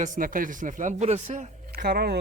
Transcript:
Kalitesine falan. Burası Carano.